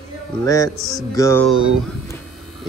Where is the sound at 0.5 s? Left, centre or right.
Centre.